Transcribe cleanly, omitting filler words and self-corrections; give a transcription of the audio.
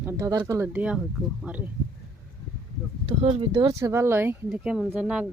আর দাদার কলে দেয়া হইকো। আরে তো হরবি ধরছে ভালোই, কিন্তু কেমন যে নাক।